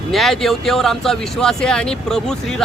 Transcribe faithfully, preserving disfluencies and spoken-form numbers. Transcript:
न्यायदेवतेवर आमचा विश्वास आहे आणि प्रभू श्री.